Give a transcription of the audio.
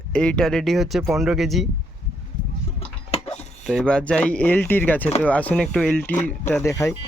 এইটা রেডি হচ্ছে 15 কেজি। তো এবার যাই এলটির কাছে। তো আসুন একটু এলটিটা দেখাই।